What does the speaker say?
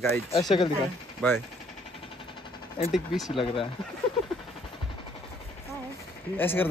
Guys. ऐसे कर दिखा। Bye. Antique piece ही लग रहा है। ऐसे कर।